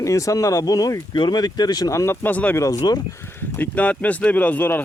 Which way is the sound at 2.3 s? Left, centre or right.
Left.